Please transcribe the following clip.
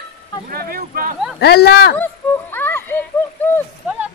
Vous l'avez ou pas? Elle l'a. Tous pour un, une pour tous. Voilà.